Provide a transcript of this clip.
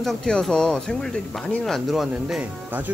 상태여서 생물들이 많이는 안 들어왔는데 나중에.